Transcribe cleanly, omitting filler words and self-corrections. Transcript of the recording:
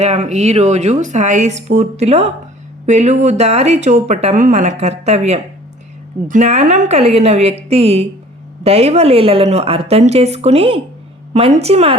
ఈరోజు సాయి స్ఫూర్తిలో వెలుగుదారి చూపటం మన కర్తవ్యం. జ్ఞానం కలిగిన వ్యక్తి దైవలీలలను అర్థం చేసుకుని మంచి.